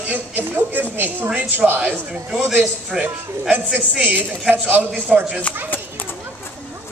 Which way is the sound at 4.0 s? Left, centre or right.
Right.